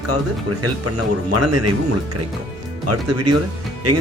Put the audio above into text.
ஒரு ஹெல்ப் பண்ண ஒரு மனநிறைவு உங்களுக்கு கிடைக்கும். அடுத்த வீடியோவில் எங்கே.